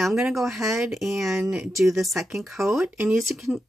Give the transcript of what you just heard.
Now I'm going to go ahead and do the second coat, and